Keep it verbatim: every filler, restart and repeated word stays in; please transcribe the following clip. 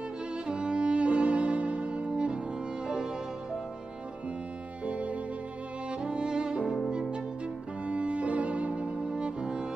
(no speech)